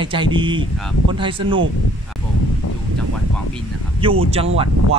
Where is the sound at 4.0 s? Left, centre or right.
Centre.